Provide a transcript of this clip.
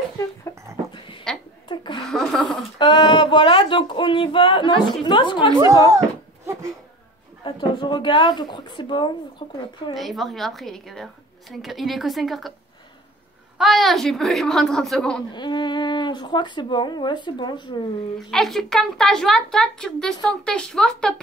D'accord. Voilà, donc on y va. Non, je crois que c'est bon. Attends, je regarde, je crois que c'est bon. Je crois qu'on a plus rien. Il va arriver après, il est quelle heure? 5 heures. Il est que 5h. Ah non, j'ai plus en 30 secondes. Je crois que c'est bon. Ouais, c'est bon. Eh, tu calmes ta joie, toi, tu descends tes chevaux, s'il te plaît.